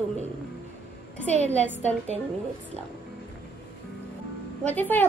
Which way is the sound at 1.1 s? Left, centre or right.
Centre.